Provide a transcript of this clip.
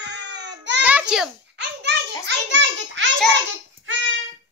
Dajim. I'm diet. I diet. I diet.